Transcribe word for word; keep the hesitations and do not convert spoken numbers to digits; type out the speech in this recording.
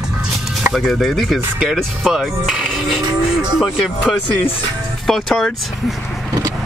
Look at they niggas scared as fuck. Fucking pussies. Fucktards.